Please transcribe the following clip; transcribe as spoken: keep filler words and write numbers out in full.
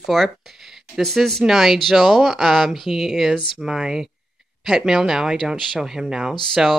Before. This is Nigel. Um, he is my pet male now. I don't show him now. So.